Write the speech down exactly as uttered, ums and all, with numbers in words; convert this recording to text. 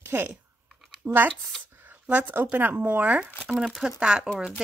Okay, let's, let's open up more. I'm gonna put that over there.